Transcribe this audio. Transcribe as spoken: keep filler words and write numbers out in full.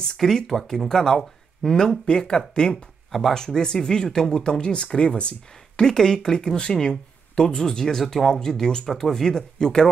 Inscrito aqui no canal, não perca tempo. Abaixo desse vídeo tem um botão de inscreva-se. Clique aí, clique no sininho. Todos os dias eu tenho algo de Deus para a tua vida e eu quero